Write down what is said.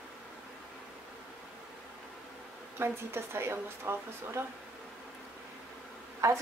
Man sieht, dass da irgendwas drauf ist, oder? Also